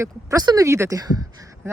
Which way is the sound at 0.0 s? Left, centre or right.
Centre.